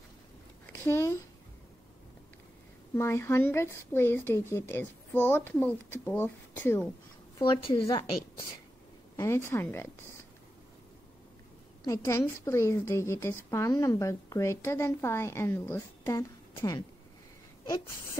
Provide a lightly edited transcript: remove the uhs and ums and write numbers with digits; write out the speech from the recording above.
Okay. My hundreds place digit is fourth multiple of 2. 4 twos are 8. And it's hundreds. My tens place digit is prime number greater than 5 and less than 10. It's